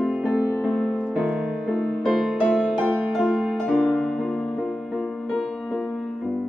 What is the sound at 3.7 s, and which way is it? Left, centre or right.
Music, centre.